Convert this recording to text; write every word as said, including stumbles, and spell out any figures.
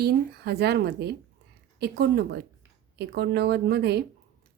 तीन हजारमध्ये एकोणनव्वद, एकोणनव्वदमध्ये.